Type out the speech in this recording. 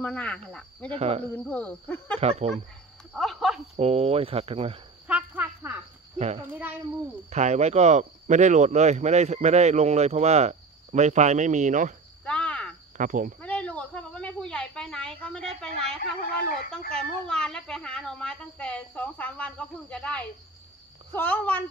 มาหน้าค่ะล่ะ ไม่ได้ ฮะ พอลืนเพอ ครับผม โอ้ย โอ้ยคักกันมา คักคักค่ะคลิปก็ไม่ได้หมู่ ถ่ายไว้ก็ไม่ได้โหลดเลย ไม่ได้ลงเลย เพราะว่า Wi-Fi ไม่มีเนาะ จ้า ครับผม ไม่ได้โหลดค่ะ บอกว่าแม่ผู้ใหญ่ไปไหนก็ไม่ได้ไปไหนค่ะ เพราะว่าโหลดตั้งแต่เมื่อวานและไปหาหน่อไม้ตั้งแต่ 2-3 วันก็เพิ่งจะได้ 2 วัน